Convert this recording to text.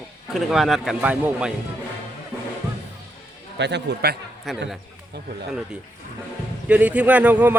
คือนึกว่านัดกันบ่ายโมงบ่ายหยัง ไปทางพู้นไป ทางใดล่ะ ทางพู้นแล้ว ทางโน้นติ เดี๋ยวนี้ทีมงานของเฮามา